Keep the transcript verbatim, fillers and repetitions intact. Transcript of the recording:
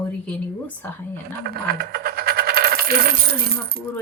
ಅವರಿಗೆ ನೀವು ಸಹಾಯನ ಮಾಡಿ. ಇದಿಷ್ಟು ನಿಮ್ಮ ಪೂರ್ವ.